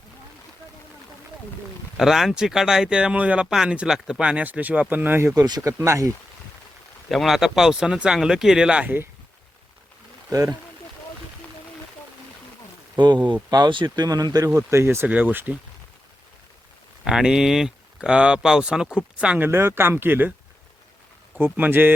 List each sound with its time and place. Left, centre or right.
2.0 s speech: centre
3.4 s speech: centre; by 5.3 s right
5.3 s speech: right
7.1 s speech: centre
10.2 s speech: right
13.0 s speech: right
14.5 s speech: right
15.0 s speech: right
17.0 s speech: centre
19.4 s speech: right
21.4 s speech: right